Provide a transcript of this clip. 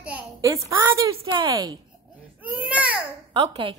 It's Father's Day. No. Okay.